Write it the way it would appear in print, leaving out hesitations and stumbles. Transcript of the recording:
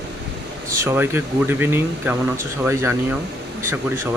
সবাইকে good evening, কেমন আছো সবাই জানিও। আশা করি সবাই।